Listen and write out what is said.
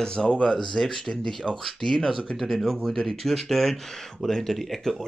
Sauger selbstständig auch stehen, also könnt ihr den irgendwo hinter die Tür stellen oder hinter die Ecke.